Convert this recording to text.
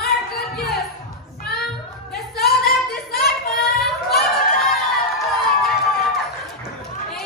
Good news from the Soda Disciples!